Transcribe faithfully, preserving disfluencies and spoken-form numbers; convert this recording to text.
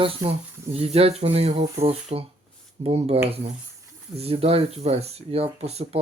Чесно, їдять вони його просто бомбезно. З'їдають весь. Я посипав.